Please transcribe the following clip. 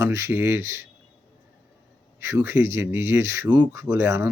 মানুষের সুখে যে নিজের সুখ বলে আনন্দ।